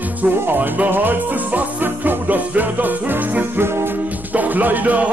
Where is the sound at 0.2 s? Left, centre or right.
Right.